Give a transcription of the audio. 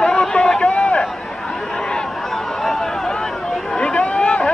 ప్రభుత్వాలకే ఇదే.